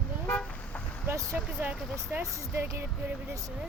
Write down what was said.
Burası çok güzel arkadaşlar. Siz de gelip görebilirsiniz.